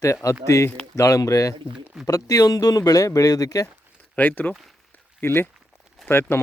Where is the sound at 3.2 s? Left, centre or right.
Left.